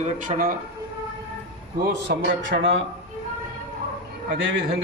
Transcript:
పరిరక్షణ, గో సంరక్షణ, అదేవిధంగా.